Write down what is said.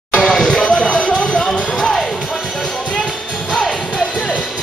换你的双手，嘿，换你的左边，嘿，再一次。